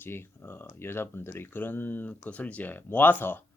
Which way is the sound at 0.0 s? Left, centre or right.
Left.